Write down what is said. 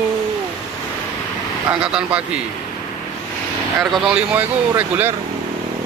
Angkatan pagi. R05 itu reguler.